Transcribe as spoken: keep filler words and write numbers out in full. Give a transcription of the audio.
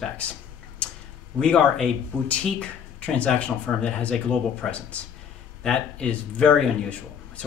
Respects. We are a boutique transactional firm that has a global presence. That is very unusual. So.